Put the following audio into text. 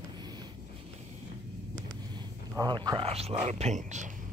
A lot of crafts, a lot of paints.